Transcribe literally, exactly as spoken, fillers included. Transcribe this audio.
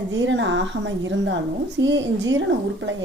ஜீரணம் ஆகாமல் இருந்தாலும் சீ ஜீரண உறுப்பில்.